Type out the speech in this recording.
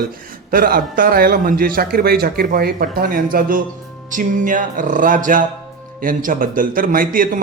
तर आत्ता राहायला म्हणजे शाकीरभाई पठाण यांचा जो चिमण्या राजा यांच्याबद्दल तर माहिती आहे तुम्हाला.